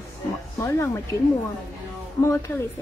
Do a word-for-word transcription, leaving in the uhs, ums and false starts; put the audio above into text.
Mỗi lần mà chuyển mùa, môi Kelly sẽ.